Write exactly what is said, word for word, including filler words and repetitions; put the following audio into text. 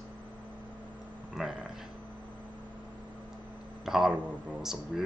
Man. The Hollywood, bro, it's a weird.